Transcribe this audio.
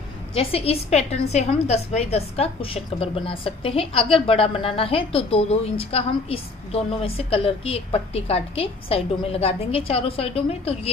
जैसे इस पैटर्न से हम 10 बाई 10 का कुशन कवर बना सकते हैं। अगर बड़ा बनाना है तो 2-2 इंच का हम इस दोनों में से कलर की एक पट्टी काट के साइडों में लगा देंगे, चारों साइडों में, तो ये।